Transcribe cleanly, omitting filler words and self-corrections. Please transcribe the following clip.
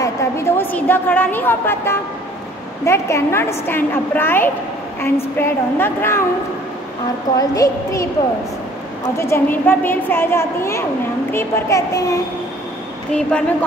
है, तभी तो वो सीधा खड़ा नहीं हो पाता। That can not stand upright and spread on the ground are called the creepers. और जो ज़मीन पर बेल फैल जाती हैं उन्हें हम क्रीपर कहते हैं। क्रीपर में।